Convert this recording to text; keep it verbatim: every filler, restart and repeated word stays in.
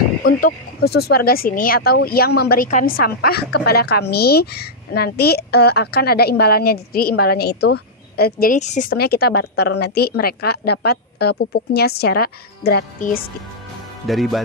Untuk khusus warga sini atau yang memberikan sampah kepada kami, nanti eh, akan ada imbalannya. Jadi imbalannya itu, eh, jadi sistemnya kita barter, nanti mereka dapat eh, pupuknya secara gratis. Gitu. Dari.